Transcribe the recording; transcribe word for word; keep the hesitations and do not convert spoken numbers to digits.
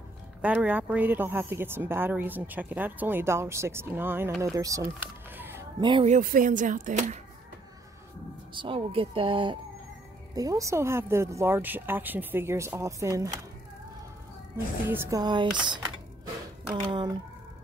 Battery operated. I'll have to get some batteries and check it out. It's only a dollar sixty-nine. I know there's some Mario fans out there, so I will get that. They also have the large action figures often, like these guys. Um,